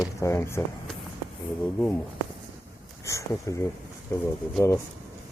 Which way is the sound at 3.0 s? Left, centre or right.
Centre.